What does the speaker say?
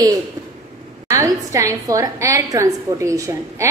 Now it's time for air transportation.